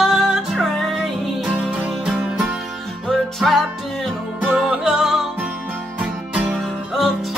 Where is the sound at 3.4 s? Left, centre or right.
Centre.